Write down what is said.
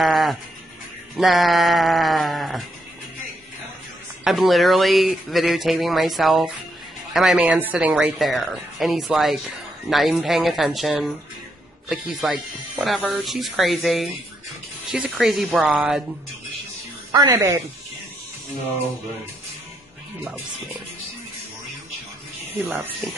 Nah. I'm literally videotaping myself, and my man's sitting right there, and he's like, not even paying attention. Like, he's like, whatever, she's crazy. She's a crazy broad. Aren't I, babe? No, babe. He loves me. He loves me.